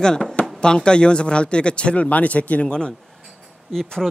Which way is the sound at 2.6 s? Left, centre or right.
Left.